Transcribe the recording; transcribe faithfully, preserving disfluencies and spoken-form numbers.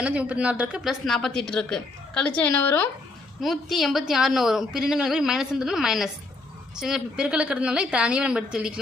இரநூத்தி முப்பத்தி நாலு இருக்குது, ப்ளஸ் நாற்பத்தி எட்டு இருக்குது. கழிச்சா என்ன வரும்? நூற்றி எண்பத்தி ஆறுன்னு வரும். பிரிந்து மைனஸ் இருந்ததுன்னா மைனஸ், சரிங்களா? இப்போ பெருக்கல் இருக்கிறதுனால தனியாக நம்ம எடுத்து எழுதிக்கலாம்.